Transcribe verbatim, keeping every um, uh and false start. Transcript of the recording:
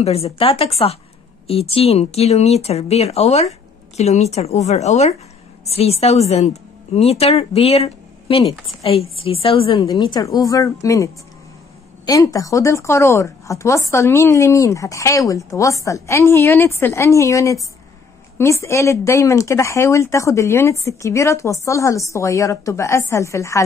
Numbers بتاعتك صح. تمنتاشر كيلومتر per hour، kilometer over hour، three thousand meter per minute، اي three thousand meter over minute. انت خد القرار، هتوصل مين لمين، هتحاول توصل انهي units لانهي units. ميس قالت دايما كده حاول تاخد ال units الكبيرة توصلها للصغيرة، بتبقى أسهل في الحل.